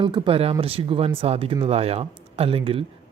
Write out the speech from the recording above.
നിങ്ങൾക്ക് പരാമർശിക്കുവാൻ സാധിക്കുന്നതായ അല്ലെങ്കിൽ